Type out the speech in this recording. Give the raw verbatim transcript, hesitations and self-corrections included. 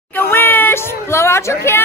Make a wish. Blow out your candle.